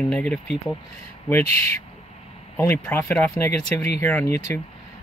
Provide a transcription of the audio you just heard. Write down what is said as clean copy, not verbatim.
Negative people, which only profit off negativity here on YouTube.